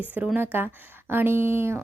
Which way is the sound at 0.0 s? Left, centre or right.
Right.